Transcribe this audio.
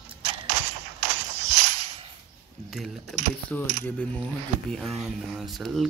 दिल कभी सोच भी मोज भी आना सल।